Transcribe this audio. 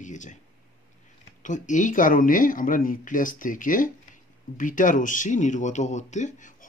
যায়। তো এই কারণে আমরা নিউক্লিয়াস থেকে বিটা রশ্মি নির্গত হতে।